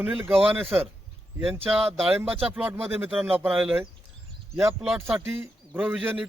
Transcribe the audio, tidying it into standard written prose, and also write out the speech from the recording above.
Sunil Gavhane sir यांच्या डाळिंबाच्या प्लॉटमध्ये मित्रांनो आपण आलेलो आहे. या प्लॉटसाठी ग्रोविजन.